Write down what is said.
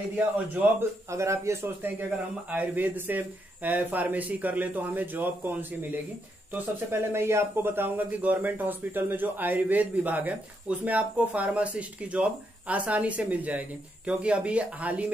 दिया। और जॉब, अगर आप ये सोचते हैं कि अगर हम आयुर्वेद से फार्मेसी कर ले तो हमें जॉब कौन सी मिलेगी, तो सबसे पहले मैं ये आपको बताऊंगा कि गवर्नमेंट हॉस्पिटल में जो आयुर्वेद विभाग है उसमें आपको फार्मासिस्ट की जॉब आसानी से मिल जाएगी, क्योंकि अभी हाल ही में।